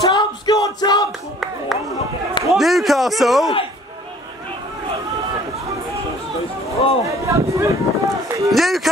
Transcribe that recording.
Tubbs, go on, Tubbs! Newcastle! Oh.